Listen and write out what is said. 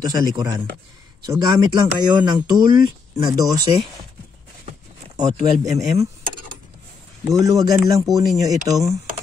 Sa likuran. So gamit lang kayo ng tool na 12 o 12 mm. Luluwagan lang po ninyo itong